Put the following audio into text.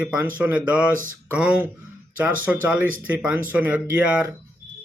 510, ઘઉં 440થી 511.